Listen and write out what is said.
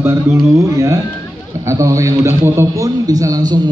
Sabar dulu ya, atau yang udah foto pun bisa langsung.